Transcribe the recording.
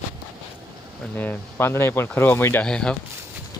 અને પાંદડા પણ ખરવા માંડ્યા છે. હા.